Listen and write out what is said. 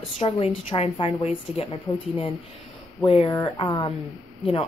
Struggling to try and find ways to get my protein in where, you know,